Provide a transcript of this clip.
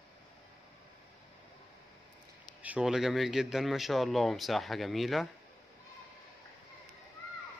شغل جميل جدا ما شاء الله، ومساحة جميلة.